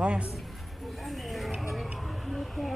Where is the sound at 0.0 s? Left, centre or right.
Centre.